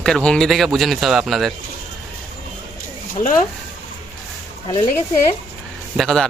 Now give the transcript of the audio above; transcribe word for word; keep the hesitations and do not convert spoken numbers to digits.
মুখের ভঙ্গি দেখে বুঝে নিতে হবে আপনাদের। ভালো ভালো লেগেছে। দেখো তো।